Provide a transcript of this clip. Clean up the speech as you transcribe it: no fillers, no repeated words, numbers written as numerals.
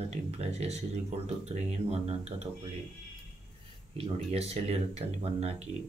That implies s is equal to 3 in 1 ಅಂತ ತಗೊಳ್ಳಿ. ಇಲ್ಲಿ ನೋಡಿ, ಎಸ್ ಎಲ್ಲಿರುತ್ತೆ ಅಲ್ಲಿ 1 ಹಾಕಿ.